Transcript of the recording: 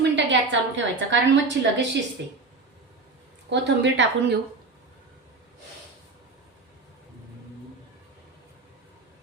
मिनिटं गॅस चालू ठेवायचा, कारण मच्छी लगेच शिजते. कोथिंबीर टाकून घेऊ.